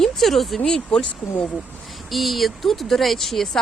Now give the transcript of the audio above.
Німці розуміють польську мову. І тут, до речі,